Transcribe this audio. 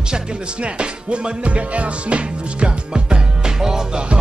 Checking the snaps with my nigga Al Smooth who's got my back. All the